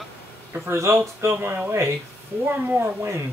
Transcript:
If results go my way, 4 more wins.